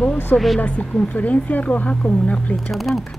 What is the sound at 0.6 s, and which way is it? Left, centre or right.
A woman's voice, left.